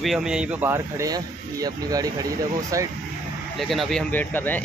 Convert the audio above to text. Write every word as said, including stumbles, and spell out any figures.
अभी हम यहीं पे बाहर खड़े हैं, ये अपनी गाड़ी खड़ी है देखो उस साइड, लेकिन अभी हम वेट कर रहे हैं।